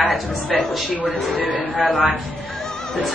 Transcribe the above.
I had to respect what she wanted to do in her life. The